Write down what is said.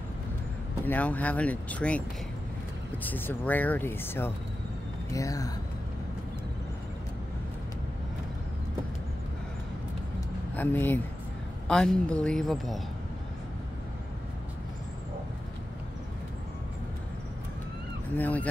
You know, having a drink, which is a rarity, so yeah. I mean, unbelievable. And then we got